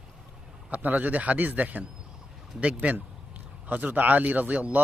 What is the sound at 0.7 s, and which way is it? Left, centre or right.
Speech, right.